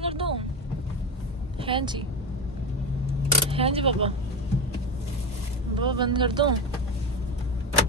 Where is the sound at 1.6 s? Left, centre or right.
Centre.